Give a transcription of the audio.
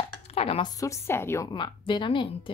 Raga, ma sul serio, ma veramente?